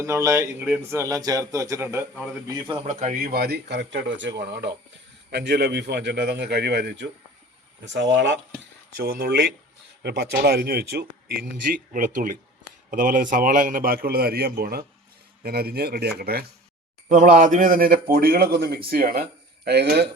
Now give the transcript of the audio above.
ഇതിനുള്ള ഇൻഗ്രീഡിയൻസും എല്ലാം ചേർത്ത് വെച്ചിട്ടുണ്ട്. നമ്മളിത് ബീഫ് നമ്മൾ കഴുകി വാരി കറക്റ്റായിട്ട് വെച്ചേക്കുവാണ് കേട്ടോ. 5 കിലോ ബീഫ് വാങ്ങിച്ചിട്ടുണ്ട്, അതങ്ങ് കഴുകി വാരി വെച്ചു. സവാള, ചുവന്നുള്ളി, പിന്നെ പച്ചമുളക് അരിഞ്ഞു വെച്ചു, ഇഞ്ചി, വെളുത്തുള്ളി. അതുപോലെ സവാള അങ്ങനെ ബാക്കിയുള്ളത് അരിയാൻ പോവാണ്. ഞാൻ അരിഞ്ഞ് റെഡിയാക്കട്ടെ. അപ്പോൾ നമ്മൾ ആദ്യമേ തന്നെ ഇതിന്റെ പൊടികളൊക്കെ ഒന്ന് മിക്സ് ചെയ്യാണ്. അതായത്